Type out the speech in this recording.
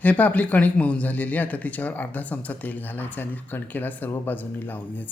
हे पहा, आपली कणिक मऊन झालेली आहे. आता तिच्यावर अर्धा चमचा तेल घालायचं आणि कणकेला सर्व बाजूंनी लावून घ्यायचं.